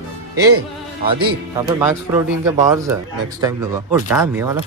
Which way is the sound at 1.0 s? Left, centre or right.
Centre.